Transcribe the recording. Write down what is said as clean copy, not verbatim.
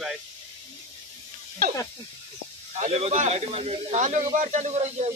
चालू के बाहर चालू करो।